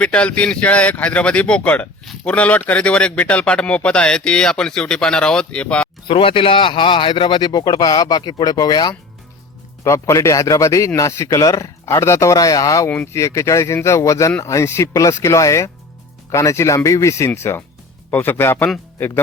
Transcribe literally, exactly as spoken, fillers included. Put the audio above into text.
Beetle, तीन शेळ्या, एक हैदराबादी बोकड. पूर्ण लॉट खरेदीवर एक बिटल पाट मोफत आहे, ती आपण शेवटी पाहणार आहोत. हे पहा, सुरुवातीला हा हैदराबादी बोकड पहा, बाकी पुढे पाहूया. Top quality Hyderabadi, Nashik colour, आठ दातावर आहे हा. उंची एक्केचाळीस इंच, वजन ऐंशी प्लस किलो आहे. कानाची लांबी वीस इंच. पाहू शकता आपण एकदम.